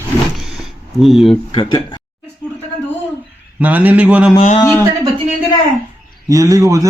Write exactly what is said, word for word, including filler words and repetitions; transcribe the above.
ಅಯ್ಯೋ ಕತೆ. ಸ್ಕೂಟರ್ ತಗೊಂಡು. ನಾನು ಎಲ್ಲಿಗೋನಮ್ಮ? ಈಗ ತಾನೇ ಬರ್ತೀನಿ ಅಂದಿರ. ಎಲ್ಲಿಗೂ?